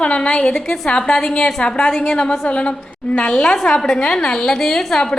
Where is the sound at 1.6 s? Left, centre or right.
Left; by 5.1 s centre.